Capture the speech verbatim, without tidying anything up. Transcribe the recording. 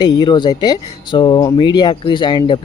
ఈ రోజు అయితే సో మీడియాకి అండ్.